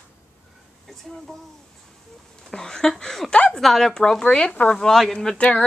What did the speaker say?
It's in my balls. That's not appropriate for vlogging material.